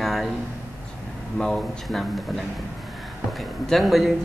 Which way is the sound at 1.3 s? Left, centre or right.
Centre.